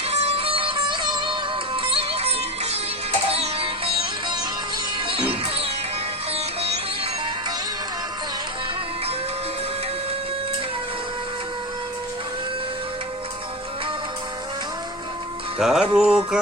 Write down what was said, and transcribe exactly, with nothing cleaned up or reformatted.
কারো।